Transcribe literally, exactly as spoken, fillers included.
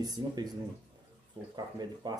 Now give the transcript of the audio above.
Em cima, pra eles não ficar com medo de passar.